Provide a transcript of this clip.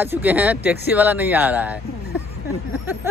आ चुके हैं, टैक्सी वाला नहीं आ रहा है।